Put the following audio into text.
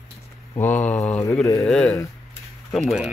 와, 왜 그래? 그건 뭐야?